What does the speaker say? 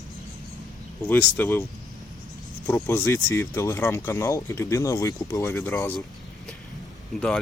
Виставив в пропозиції в телеграм-канал, і людина викупила відразу. Далі.